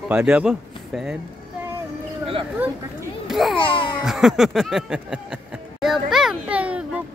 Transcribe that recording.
Pada apa? Fan.